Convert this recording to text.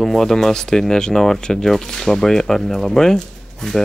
Filmuodamas, tai nežinau, ar čia džiaugtis labai ar nelabai.